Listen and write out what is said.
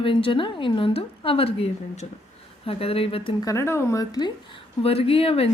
ವ್ಯಂಜನ, ಇನ್ನೊಂದು ಅವರ್ಗೀಯ ವ್ಯಂಜನ. ಹಾಗಾದರೆ ಇವತ್ತಿನ ಕನ್ನಡ ಹೋಮ್ವರ್ಕ್ಲಿ ವರ್ಗೀಯ ವ್ಯಂಜನ.